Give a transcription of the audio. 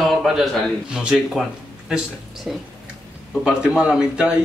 Sabor vaya a salir. No sé cuál. Este. Sí. Lo partimos a la mitad y